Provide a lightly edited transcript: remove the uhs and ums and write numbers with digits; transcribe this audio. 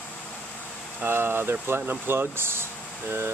They're platinum plugs.